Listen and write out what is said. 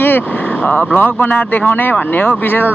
के भ्लग बनाएर देखाउने भन्ने हो। विशेष।